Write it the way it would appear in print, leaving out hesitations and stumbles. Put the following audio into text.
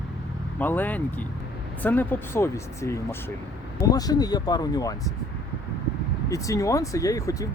Маленький. Це не попсовість цієї машини. У машини є пару нюансів. І ці нюанси я і хотів.